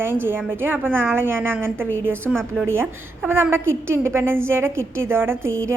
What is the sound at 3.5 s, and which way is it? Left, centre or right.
A woman's voice, right.